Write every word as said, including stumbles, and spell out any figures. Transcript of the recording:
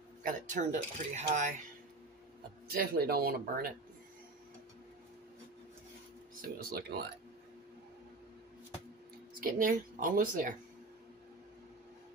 Got it turned up pretty high. I definitely don't want to burn it. See what it's looking like. It's getting there. Almost there.